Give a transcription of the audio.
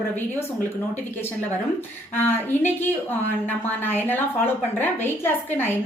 Videos உங்களுக்கு நோட்டிஃபிகேஷன்ல வரும். இன்னைக்கு நான் என்னெல்லாம் ஃபாலோ பண்றேன், வெயிட் லாஸ்க்கு நான் என்ன